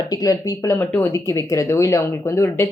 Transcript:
particular பீப்புளை மட்டும் ஒதுக்கி வைக்கிறதோ, இல்லை அவங்களுக்கு வந்து ஒரு டெத்